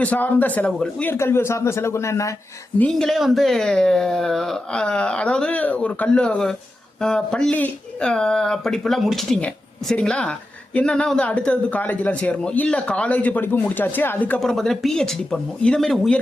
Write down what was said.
சார்ந்த செலவுகள். உயர்கல்வி சார்ந்த செலவுகள்னா என்ன? நீங்களே வந்து அதாவது ஒரு பள்ளி படிப்பெல்லாம் முடிச்சிட்டீங்க, சரிங்களா? என்னன்னா வந்து அடுத்தது காலேஜெலாம் சேரணும், இல்லை காலேஜ் படிப்பு முடிச்சாச்சு, அதுக்கப்புறம் பார்த்தீங்கன்னா பிஹெச்டி பண்ணணும். இதே மாதிரி உயர்.